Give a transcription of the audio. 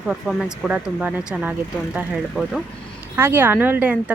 Performance ಕೂಡ ತುಂಬಾ ಚೆನ್ನಾಗಿತ್ತು ಅಂತ ಹೇಳ್ಬೋದು. ಹಾಗೆ ಆನ್ಯುವಲ್ ಡೇ ಅಂತ.